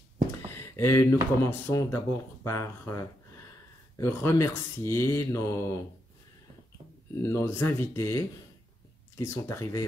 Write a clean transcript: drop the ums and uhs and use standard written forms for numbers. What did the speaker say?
Et nous commençons d'abord par remercier nos invités qui sont arrivés.